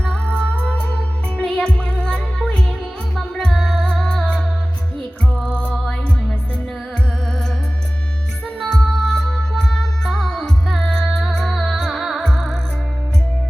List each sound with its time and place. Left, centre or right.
0.0 s music: left
4.2 s music: centre
5.5 s music: left
8.7 s music: centre